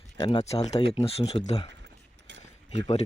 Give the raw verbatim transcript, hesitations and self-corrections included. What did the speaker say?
यांना चालता येत नसून सुद्धा ही परि.